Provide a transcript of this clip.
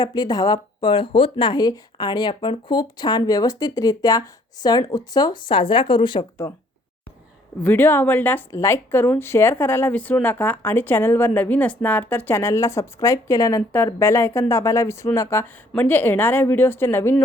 आपली धावपळ होत नाही आणि आपण खूप छान व्यवस्थितरित्या सण उत्सव साजरा करू शकतो. व्हिडिओ आवडल्यास लाईक करून शेअर करायला विसरू नका आणि चॅनलवर नवीन असणार तर चॅनलला सबस्क्राईब केल्यानंतर बेल आयकन दाबायला विसरू नका, म्हणजे येणाऱ्या व्हिडिओजचे नवीन.